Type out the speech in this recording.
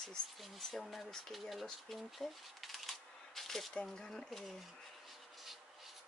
Consistencia una vez que ya los pinte, que tengan.